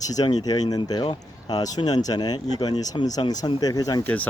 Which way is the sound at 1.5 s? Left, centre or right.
Left.